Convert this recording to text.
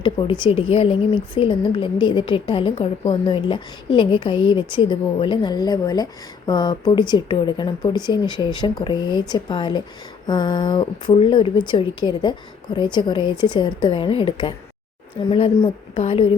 പൊടിച്ചിടുകയോ അല്ലെങ്കിൽ മിക്സിയിലൊന്ന് ബ്ലെൻഡ് ചെയ്തിട്ടിട്ടാലും കുഴപ്പമൊന്നുമില്ല. ഇല്ലെങ്കിൽ കൈ വെച്ച് ഇതുപോലെ നല്ലപോലെ പൊടിച്ചിട്ട് കൊടുക്കണം. പൊടിച്ചതിന് ശേഷം കുറേശ്ശെ പാൽ, ഫുള്ള് ഒരുമിച്ച് ഒഴിക്കരുത്, കുറേശ്ശെ കുറേശ്ശെ ചേർത്ത് വേണം എടുക്കാൻ. നമ്മളത് പാലൊരു.